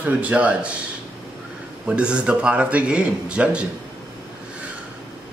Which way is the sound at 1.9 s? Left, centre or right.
Centre.